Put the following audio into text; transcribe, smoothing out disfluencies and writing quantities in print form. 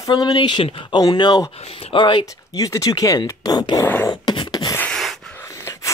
For elimination. Oh no. Alright, use the two cannons.